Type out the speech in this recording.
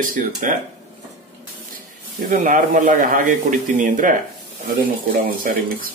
ಇರುತ್ತೆ. ಇದು ನಾರ್ಮಲ್ ಆಗಿ ಹಾಗೆ ಕುಡಿತೀನಿ ಅಂದ್ರೆ ಅದನ್ನು ಕೂಡ ಒಂದ್ಸಾರಿ ಮಿಕ್ಸ್.